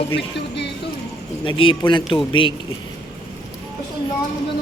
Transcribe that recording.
Picture dito eh. Nag-iipon ng tubig. Tapos ang layo na.